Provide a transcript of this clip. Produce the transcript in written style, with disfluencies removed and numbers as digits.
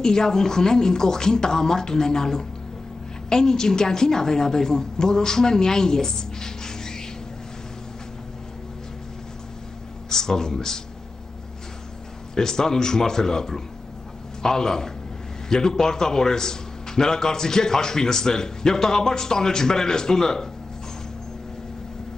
Իրավունք ունեմ իմ կողքին տղամարդ ունենալու։ Էն ինչ իմ կյանքին ա վերաբերվում, որոշում եմ միայն ես։ Սխալվում ես։ Էս տան ուրիշ մարդ էլ ա ապրում։ Ալան։ Եվ դու պարտավոր ես նրա կարծիքի հետ հաշվի նստել և տղամարդ չտանել չբերել էս տունը։